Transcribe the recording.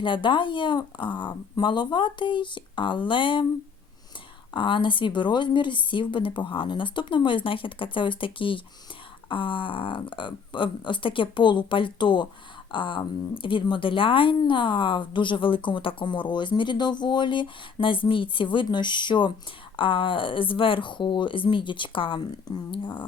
Виглядає маловатий, але на свій би розмір сів би непогано. Наступна моя знахідка — це ось таке полупальто від Modeline в дуже великому такому розмірі доволі. На змійці видно, що зверху змієчка.